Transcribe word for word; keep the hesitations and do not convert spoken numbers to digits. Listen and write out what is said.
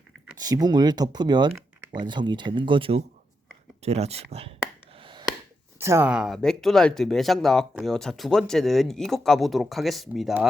지붕을 덮으면 완성이 되는 거죠. 되라 제발. 자, 맥도날드 매장 나왔고요. 자, 두 번째는 이거 까보도록 하겠습니다.